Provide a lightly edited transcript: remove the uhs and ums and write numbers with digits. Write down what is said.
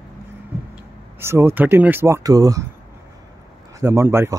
So 30 minutes walk to the Mount Barrika.